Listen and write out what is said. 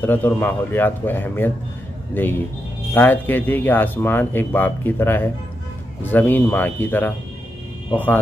फितरत और माहौलियात को अहमियत देगी। आयत कहती है कि आसमान एक बाप की तरह है, ज़मीन माँ की तरह और।